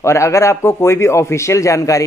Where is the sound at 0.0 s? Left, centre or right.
Left.